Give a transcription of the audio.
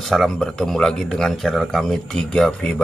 Salam bertemu lagi dengan channel kami 3V.